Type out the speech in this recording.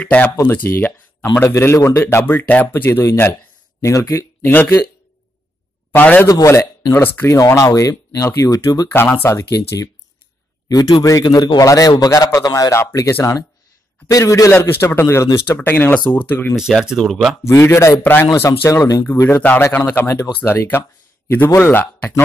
Tap ഒന്ന് ചെയ്യുക. നമ്മുടെ വിരൽ കൊണ്ട് ഡബിൾ ടാപ്പ് ചെയ്തു കഴിഞ്ഞാൽ നിങ്ങൾക്ക് പഴയതുപോലെ നിങ്ങളുടെ സ്ക്രീൻ ഓൺ ആവുകയും നിങ്ങൾക്ക് യൂട്യൂബ് കാണാൻ സാധിക്കുകയും ചെയ്യും. യൂട്യൂബ് ഉപയോഗിക്കുന്നവർക്ക് വളരെ ഉപകാരപ്രദമായ ഒരു ആപ്ലിക്കേഷനാണ്. അപ്പോൾ ഈ വീഡിയോ എല്ലാവർക്കും ഇഷ്ടപ്പെട്ടെന്ന് കരുതുന്നു. ഇഷ്ടപ്പെട്ടെങ്കിൽ നിങ്ങളെ സുഹൃത്തുക്കൾക്ക് ഷെയർ ചെയ്ത് കൊടുക്കുക. വീഡിയോയുടെ അഭിപ്രായങ്ങളും സംശയങ്ങളും നിങ്ങൾക്ക് വീഡിയോയുടെ താഴെ കാണുന്ന കമന്റ് ബോക്സിൽ അറിയിക്കാം. ഇതുപോലുള്ള ടെക്നോളജി.